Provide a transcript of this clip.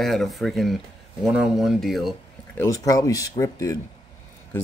Had a freaking one-on-one deal. It was probably scripted because